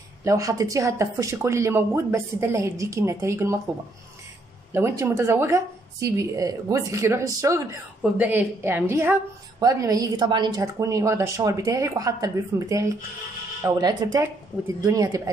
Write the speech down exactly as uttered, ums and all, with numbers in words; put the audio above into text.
لو حطيتيها تفشي كل اللي موجود، بس ده اللي هيديكي النتائج المطلوبة. لو انت متزوجة سيبي جوزك يروح الشغل وابدأي اعمليها، وقبل ما يجي طبعا انت هتكوني واخده ال shower بتاعك وحاطه ال perfume بتاعك أو العطر بتاعك، والدنيا هتبقى.